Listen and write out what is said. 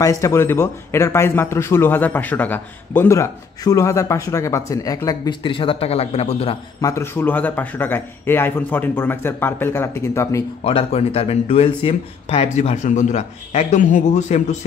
প্রাইসটা বলে দিব, এটার প্রাইস মাত্র 16,500 টাকা। বন্ধুরা, 16,500 টাকায় পাচ্ছেন, 1,20,000-30,000 টাকা লাগবে না বন্ধুরা, মাত্র 16,500 টাকায় এই আইফোন 14 প্রো ম্যাক্সের পার্পেল কালারটি কিন্তু আপনি অর্ডার করে নিতে পারবেন, dual SIM 5G version বন্ধুরা, একদম হুবহু সেম টু।